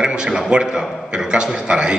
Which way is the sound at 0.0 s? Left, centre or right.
Centre.